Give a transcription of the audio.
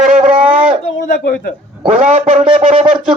बरोबर आहे. म्हणून दाखव इथं. गुलाब बर्डे बरोबरची.